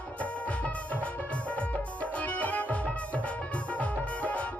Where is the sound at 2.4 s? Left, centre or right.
Centre.